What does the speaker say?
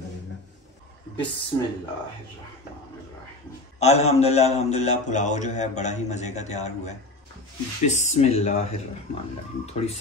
बिस्मिल्लाहिर्रहमानिर्रहीम। अल्हम्दुलिल्लाह अल्हम्दुलिल्लाह पुलाव जो है बड़ा ही मज़े का तैयार हुआ है। बिस्मिल्लाहिर्रहमानिर्रहीम। थोड़ी।